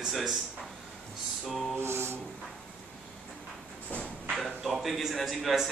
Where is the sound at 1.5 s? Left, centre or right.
Centre.